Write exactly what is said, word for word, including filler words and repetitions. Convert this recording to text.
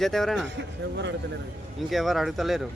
జత ఎవరైనా? ఎవరు అడగలేరు. ఇంకెవరు అడుగుతలేరు.